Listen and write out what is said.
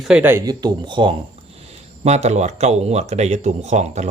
เคยได้อยู่ตุ่มข้อง มาตลอดเก้างวดก็ได้อยู่ตุ่มข้องตลอด